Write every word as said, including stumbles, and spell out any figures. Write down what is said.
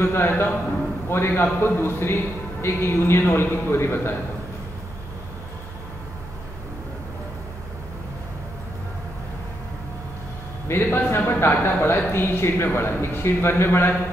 बताया था और एक आपको दूसरी एक यूनियन ऑल की क्वेरी बताया था। मेरे पास यहाँ पर डाटा पड़ा है, तीन शीट में पड़ा है, एक शीट वन में पड़ा है।